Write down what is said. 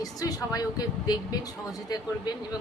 নিশ্চয়ই সবাই ওকে দেখবেন, সহযোগিতা করবেন এবং।